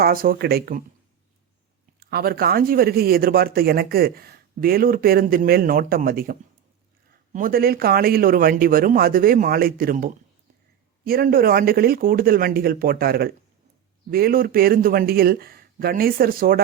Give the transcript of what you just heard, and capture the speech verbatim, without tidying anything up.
காசோ கிடைக்கும். அவர் காஞ்சி வருகையை எதிர்பார்த்த எனக்கு வேலூர் பேருந்தின் மேல் நோட்டம் அதிகம். முதலில் காலையில் ஒரு வண்டி வரும், அதுவே மாலை திரும்பும். இரண்டொரு ஆண்டுகளில் கூடுதல் வண்டிகள் போட்டார்கள். வேலூர் பேருந்து வண்டியில் கணேசர் சோடா.